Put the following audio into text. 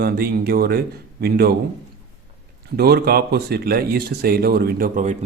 வந்து இங்கே ஒரு விண்டோவும் டோருக்கு ஆப்போசிட்டில் ஈஸ்ட் சைடில் ஒரு விண்டோ ப்ரொவைட்.